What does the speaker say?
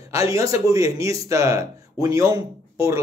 A aliança governista União por